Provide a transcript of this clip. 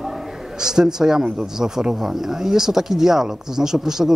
z tym, co ja mam do zaoferowania. I jest to taki dialog, to znaczy oprócz tego,